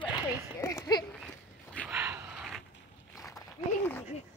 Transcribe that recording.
My face here. Crazy.